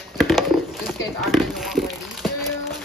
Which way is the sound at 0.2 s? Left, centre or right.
Centre.